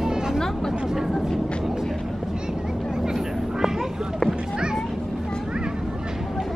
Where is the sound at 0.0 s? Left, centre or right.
Centre.